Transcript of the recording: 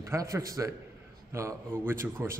Patrick's Day, which of course